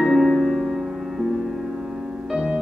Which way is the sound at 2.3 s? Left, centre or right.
Centre.